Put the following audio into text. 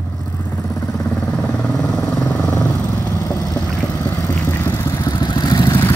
(no speech)